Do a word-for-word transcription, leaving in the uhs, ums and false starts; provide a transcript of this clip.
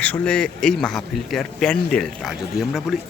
আসলে এই মাহফিলটার প্যান্ডেলটা যদি আমরা বলি।